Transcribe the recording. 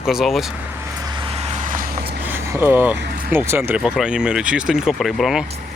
Казалось. Ну, в центрі, по крайней мере, чистенько, прибрано.